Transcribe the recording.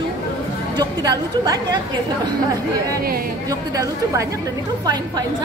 Joke tidak lucu banyak gitu. Joke tidak lucu banyak dan itu fine fine.